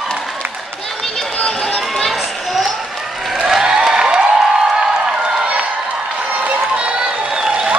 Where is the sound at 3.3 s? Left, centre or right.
Centre.